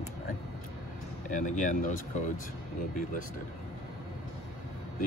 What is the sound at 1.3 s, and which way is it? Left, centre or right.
Speech, left.